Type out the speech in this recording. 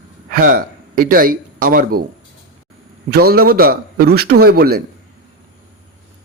হ্যাঁ, এটাই আমার বউ। জলদেবতা রুষ্ট হয়ে বললেন।